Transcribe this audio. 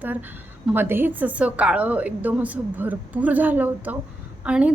तर मध्येच असं काळं एकदम असं भरपूर झालं होतं आणि.